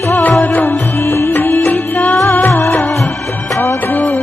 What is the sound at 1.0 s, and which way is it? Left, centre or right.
Music, left.